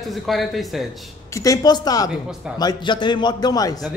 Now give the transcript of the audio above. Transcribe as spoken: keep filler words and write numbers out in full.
e quarenta e sete. Que tem postado. Que tem postado. Mas já teve moto que deu mais. Já.